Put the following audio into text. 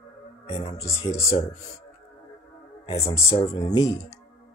And I'm just here to serve. As I'm serving me.